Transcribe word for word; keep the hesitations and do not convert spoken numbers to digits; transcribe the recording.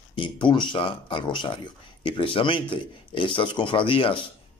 Impulsa al rosario. Y precisamente estas cofradías.